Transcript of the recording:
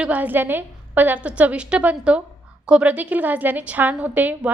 भाजल्याने पदार्थ चविष्ट बनतो. खोबरं देखील भाजल्याने छान होते.